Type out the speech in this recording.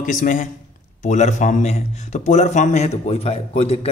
किस में है, पोलर फॉर्म में है। तो पोलर फॉर्म में है तो कोई दिक्कत।